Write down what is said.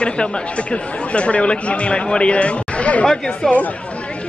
Gonna film much because they're probably all looking at me like, what are you doing? Okay, so.